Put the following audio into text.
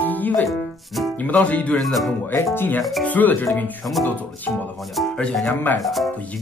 第一位。你们当时一堆人在喷我，哎，今年所有的折叠屏全部都走了轻薄的方向，而且人家卖的都一。